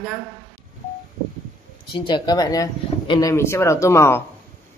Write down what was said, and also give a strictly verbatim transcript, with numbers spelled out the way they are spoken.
Nhá. Xin chào các bạn nha. Hôm nay mình sẽ bắt đầu tô màu.